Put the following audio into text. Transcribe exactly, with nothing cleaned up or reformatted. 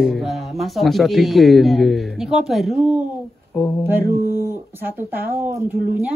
Wah, Mas Mas Sodikin. Sodikin, nggih. Niko baru Oh. baru satu tahun dulunya.